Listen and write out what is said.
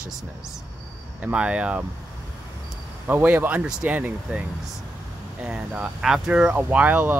Consciousness and my way of understanding things. And after a while